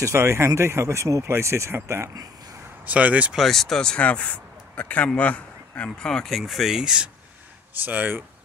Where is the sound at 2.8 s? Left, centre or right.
Right.